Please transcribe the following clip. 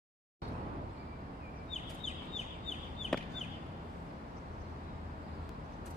(no speech)